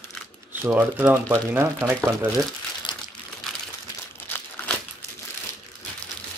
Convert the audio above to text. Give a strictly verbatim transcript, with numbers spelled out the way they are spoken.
So அடுத்ததாக வந்து பார்த்திங்கன்னா கனெக்ட் பண்ணுறது.